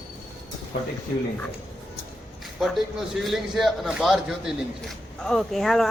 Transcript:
સ્ફટિક શિવલિંગ છે. સ્ફટિકનું શિવલિંગ છે અને 12 જ્યોતિર્લિંગ છે. ઓકે, હાલો.